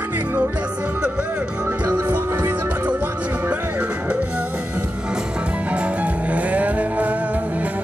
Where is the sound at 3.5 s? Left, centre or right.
Right.